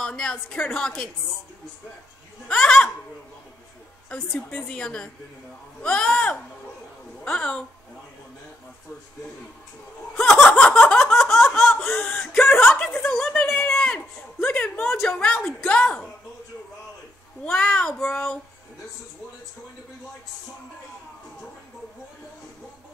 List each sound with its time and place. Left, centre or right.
0.0 s a woman's voice: centre
2.4 s a woman's voice: centre
4.1 s a woman's voice: centre
10.5 s a sound: centre
11.5 s speech: centre
13.5 s a sound: left
13.7 s a sound: centre
15.0 s a woman's voice: centre
17.5 s a woman's voice: centre